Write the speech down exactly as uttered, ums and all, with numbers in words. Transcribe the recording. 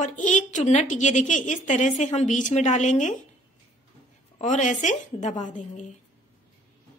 और एक चुन्नट ये देखिए इस तरह से हम बीच में डालेंगे और ऐसे दबा देंगे।